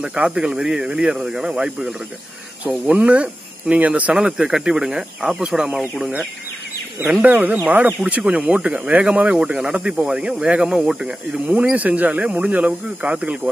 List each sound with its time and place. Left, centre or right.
0.0 s speech: centre
4.3 s speech: centre
7.2 s speech: right; by 11.1 s centre
11.3 s speech: right